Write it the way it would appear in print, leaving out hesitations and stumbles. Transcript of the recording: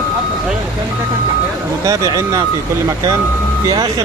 متابعينا في كل مكان في آخر.